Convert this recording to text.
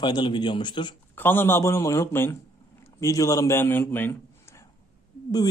Faydalı video olmuştur. Kanalıma abone olmayı unutmayın. Videolarımı beğenmeyi unutmayın. Bu